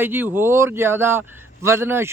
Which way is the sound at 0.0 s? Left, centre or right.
Centre.